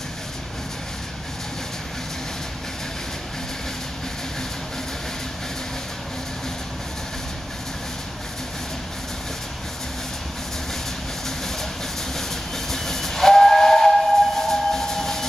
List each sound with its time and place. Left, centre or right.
12.2 s train: centre